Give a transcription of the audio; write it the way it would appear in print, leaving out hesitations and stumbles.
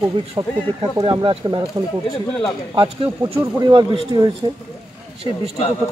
Covid সত্ত্বেও উপেক্ষা করে আমরা আজকে ম্যারাথন করছি। আজকেও প্রচুর পরিমাণ বৃষ্টি হয়েছে, সেই বৃষ্টিকে উপেক্ষা।